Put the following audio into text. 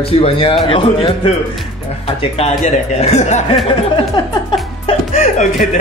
KFC banyak gitu. Oh gitu. ACK aja deh kayak. Oke deh.